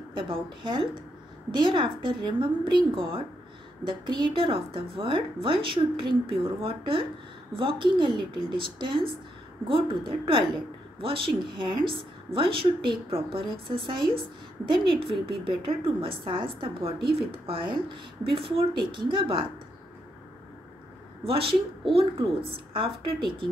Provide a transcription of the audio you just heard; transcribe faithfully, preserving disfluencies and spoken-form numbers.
About health. Thereafter, remembering God, the creator of the world, one should drink pure water, walking a little distance, go to the toilet, washing hands, one should take proper exercise. Then it will be better to massage the body with oil before taking a bath. Washing own clothes after taking.